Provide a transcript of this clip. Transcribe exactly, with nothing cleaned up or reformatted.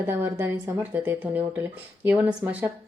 वरदानी समर्थ तेथून उठले. येऊन स्मशा.